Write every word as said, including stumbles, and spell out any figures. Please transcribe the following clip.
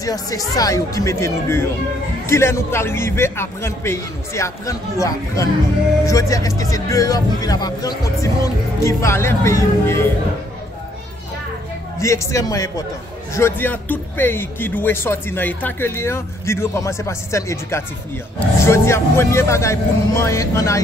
An se sa yo ki mete nou deyò. Ki lè nou pral rive aprann peyi nou? Se aprann pou yo aprann nou. Jodi a, èske se deyò pou nou vin ap aprann on timoun ki valè peyi nou genyen? Li ekstrèmman enpòtan. Jodi an, tout peyi ki dwe sòti nan eta ke li an, li dwe kòmanse pa sistèm edikatif li an. Jodi an, premye bagay pou nou manyen an Ayiti.